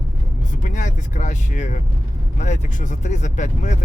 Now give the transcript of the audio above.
Зупиняйтесь краще, навіть якщо за 3-5 метрів.